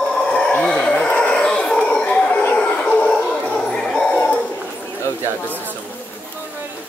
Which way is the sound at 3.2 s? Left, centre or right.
Centre.